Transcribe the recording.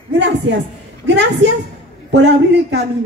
Gracias, gracias por abrir el camino.